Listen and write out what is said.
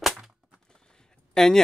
And yeah,